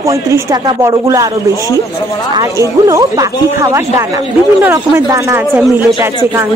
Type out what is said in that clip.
35 টাকা, বড়গুলো আরো বেশি। আর এগুলো পাখি খাওয়ার দানা, বিভিন্ন রকমের দানা আছে, মিলেট আছে,।